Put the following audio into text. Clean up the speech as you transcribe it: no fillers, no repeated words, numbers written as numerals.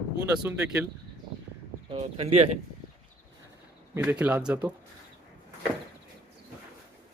ऊन असून देखील थंडी आहे. मी देखील आत जातो.